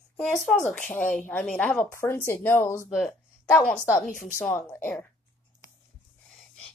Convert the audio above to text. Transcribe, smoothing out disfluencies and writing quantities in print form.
Yeah, it smells okay. I mean, I have a printed nose, but that won't stop me from smelling the air.